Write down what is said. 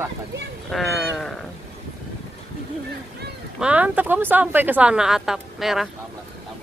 Nah. Mantap, kamu sampai ke sana atap merah.